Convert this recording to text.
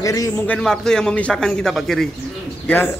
Giri, mungkin waktu yang memisahkan kita, Pak Giri. Ya.